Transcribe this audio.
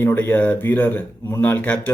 வீரர், முன்னாள் கேப்டன்.